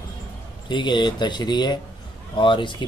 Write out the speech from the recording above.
ठीक है, ये तशरीह है और इसकी।